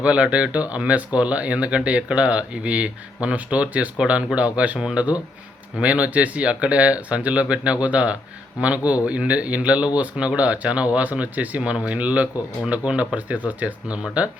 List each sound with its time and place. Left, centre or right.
0.0 s speech: centre
4.8 s speech: centre
5.8 s speech: right